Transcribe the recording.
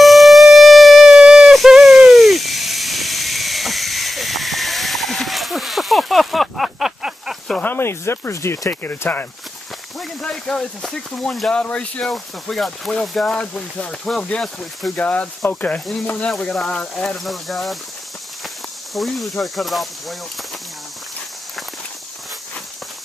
So how many zippers do you take at a time? We can take, it's a 6-to-1 guide ratio. So if we got 12 guides, we can take, or 12 guests, it's 2 guides. Okay. Any more than that, we got to add another guide. So we usually try to cut it off at 12. Yeah.